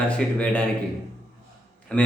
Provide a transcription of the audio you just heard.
Sheet వేయడానికి.